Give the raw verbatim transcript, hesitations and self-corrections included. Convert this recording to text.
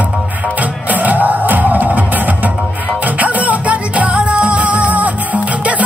है वो कर जाना।